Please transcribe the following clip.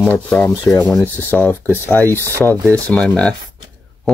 More problems here I wanted to solve because I saw this in my math.